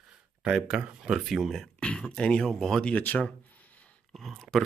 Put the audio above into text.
Type का perfume है। Any how बहुत ही अच्छा।